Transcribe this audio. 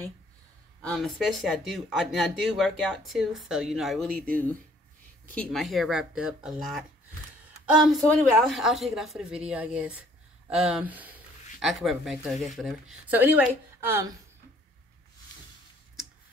Especially I do work out too, so you know I really do keep my hair wrapped up a lot. So anyway, I'll take it off for the video, I guess. I can wrap it back up, I guess, whatever. So anyway,